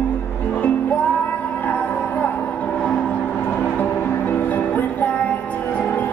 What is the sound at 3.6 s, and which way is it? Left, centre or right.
Music, left.